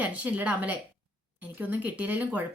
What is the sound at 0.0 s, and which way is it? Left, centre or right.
Speech, centre.